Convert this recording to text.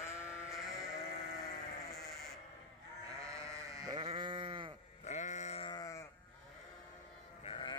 (no speech)